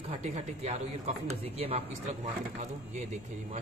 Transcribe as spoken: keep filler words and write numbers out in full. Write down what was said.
घाटे घाटे तैयार हुई और काफ़ी मज़े की है। मैं आपको इस तरह घुमा के दिखा दूँ, ये देखें जी।